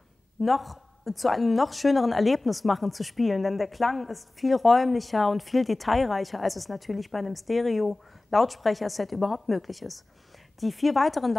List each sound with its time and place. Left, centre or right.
0.4 s a woman's voice: centre